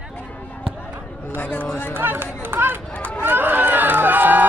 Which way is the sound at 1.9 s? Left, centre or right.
Right.